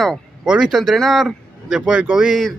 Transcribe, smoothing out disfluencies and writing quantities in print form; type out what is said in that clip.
Volviste a entrenar después del COVID.